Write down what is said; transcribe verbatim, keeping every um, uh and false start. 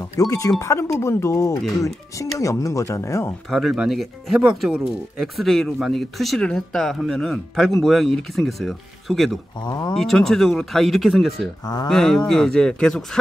여기 지금 파는 부분도 예. 그 신경이 없는 거잖아요. 발을 만약에 해부학적으로 엑스레이로 만약에 투시를 했다 하면은 발굽 모양이 이렇게 생겼어요. 속에도. 아. 이 전체적으로 다 이렇게 생겼어요. 아. 네, 이게 이제 계속 살